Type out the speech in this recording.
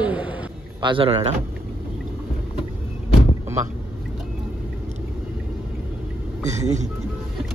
पास झालो ना अम्मा.